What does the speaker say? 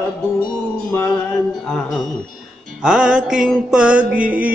Man ang aking pag-ibig.